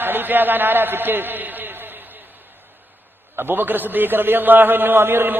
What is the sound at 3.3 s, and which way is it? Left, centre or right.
A man's voice, right.